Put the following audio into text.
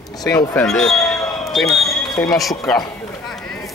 Sem ofender, sem machucar.